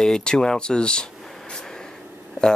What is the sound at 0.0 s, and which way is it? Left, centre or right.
Speech, centre.